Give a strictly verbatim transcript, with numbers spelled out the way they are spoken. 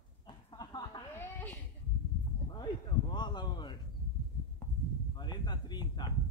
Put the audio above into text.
Aê! Baita bola, amor. quarenta a trinta.